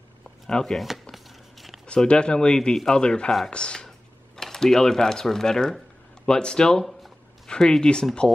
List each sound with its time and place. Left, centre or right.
0.5 s speech: centre
0.7 s chopping: centre
1.1 s a sound: centre
2.0 s speech: centre
3.4 s a sound: centre
4.4 s speech: centre